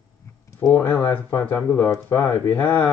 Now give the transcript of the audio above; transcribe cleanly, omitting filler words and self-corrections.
4, and last and final time, good luck. 5. We have.